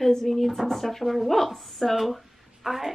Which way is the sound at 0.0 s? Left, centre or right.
Centre.